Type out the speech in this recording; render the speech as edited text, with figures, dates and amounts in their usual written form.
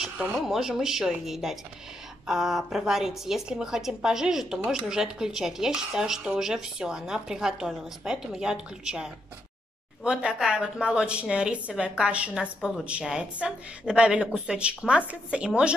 То мы можем еще ей дать провариться. Если мы хотим пожиже, то можно уже отключать. Я считаю, что уже все, она приготовилась, поэтому я отключаю. Вот такая вот молочная рисовая каша у нас получается. Добавили кусочек маслица и можем